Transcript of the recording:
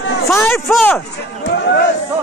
5-4.